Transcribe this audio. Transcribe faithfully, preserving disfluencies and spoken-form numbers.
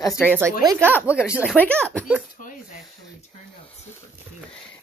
Estrella's like, wake up. Look at her. She's like, wake up. These toys actually turned out super cute.